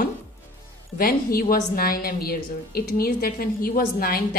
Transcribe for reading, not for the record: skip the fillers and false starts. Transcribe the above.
When he was 9 years old. It means that when he was 9,